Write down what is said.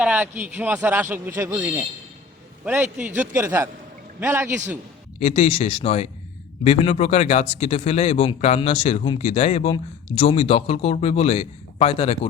তারা কি সমাচার আসক বিষয় বুঝি না, বলে "এই তুই জুত করে থাক, মেলা কিছু। এতেই শেষ নয়, বিভিন্ন প্রকার গাছ কেটে ফেলে এবং প্রাণনাশের হুমকি দেয় এবং জমি দখল করবে বলে পায়তারা।